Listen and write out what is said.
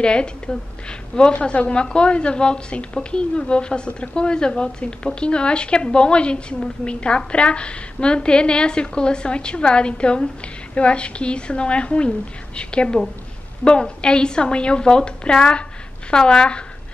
Direto, então vou, faço alguma coisa, volto, sento um pouquinho, vou, faço outra coisa, volto, sento um pouquinho. Eu acho que é bom a gente se movimentar pra manter, né, a circulação ativada, então eu acho que isso não é ruim, acho que é bom. Bom, é isso, amanhã eu volto pra falar.